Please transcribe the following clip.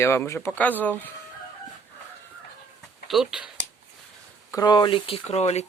Я вам вже показував. Тут кролики, кролики.